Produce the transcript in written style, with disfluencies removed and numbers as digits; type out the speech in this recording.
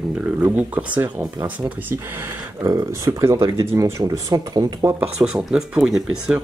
Le logo Corsair en plein centre ici se présente avec des dimensions de 133 par 69 pour une épaisseur